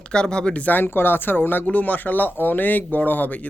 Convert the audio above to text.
চমৎকারভাবে ডিজাইন করা আছে। আর ওড়নাগুলো মাশাআল্লাহ অনেক বড় হবে।